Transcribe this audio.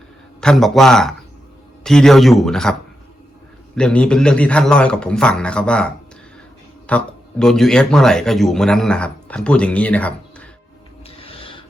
ท่านบอกว่า ทีเดียวอยู่นะครับ เรื่องนี้เป็นเรื่องที่ท่านเล่าให้กับผมฟังนะครับว่า ถ้าโดน US เมื่อไหร่ก็อยู่เมื่อนั้นนะครับ ท่านพูดอย่างนี้นะครับ